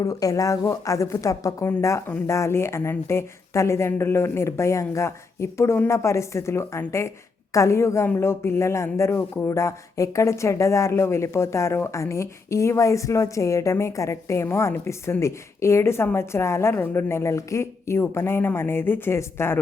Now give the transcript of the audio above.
ఇప్పుడు ఎలాగో అదుపు తప్పకుండా ఉండాలి అని అంటే తల్లిదండ్రులు నిర్భయంగా ఇప్పుడు ఉన్న పరిస్థితులు అంటే కలియుగంలో పిల్లలందరూ కూడా ఎక్కడ చెడ్డదారిలో వెళ్ళిపోతారో అని ఈ వయసులో చేయటమే కరెక్టేమో అనిపిస్తుంది. 7 సంవత్సరాల 2 నెలలకి ఈ ఉపనయనం అనేది చేస్తారు.